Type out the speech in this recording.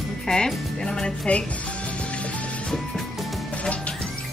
Okay, then I'm gonna take